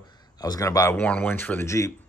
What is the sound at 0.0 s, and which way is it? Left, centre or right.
Speech, centre.